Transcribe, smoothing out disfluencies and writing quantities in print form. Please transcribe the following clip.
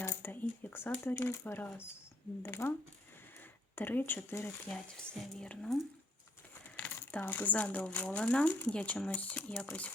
І фіксаторів. Раз, два, три, чотири, п'ять. Все вірно. Так, задоволена. Я чомусь якось.